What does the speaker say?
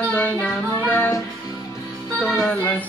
A enamorar todas las